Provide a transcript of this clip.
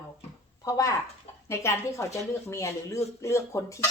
เพราะว่าในการที่เขาจะเลือกเมียหรือเลือกคนที่